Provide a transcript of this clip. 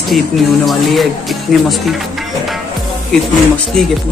इतनी होने वाली है, इतनी मस्ती, इतनी मस्ती के।